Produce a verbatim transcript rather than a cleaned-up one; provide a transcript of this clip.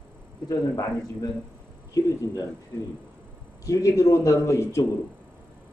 회전을 많이 주면 길어진다는 표현인 거죠. 길게 들어온다는 건 이쪽으로.